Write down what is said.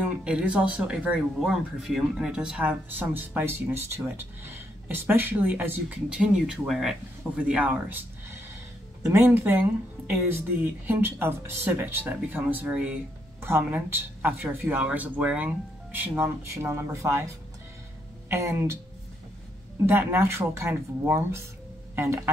It is also a very warm perfume, and it does have some spiciness to it, especially as you continue to wear it over the hours. The main thing is the hint of civet that becomes very prominent after a few hours of wearing Chanel No. 5, and that natural kind of warmth and